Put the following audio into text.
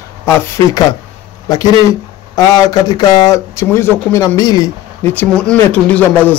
Afrika. Lakini katika timu hizo 12 ni timu 4 tu ndizo ambazo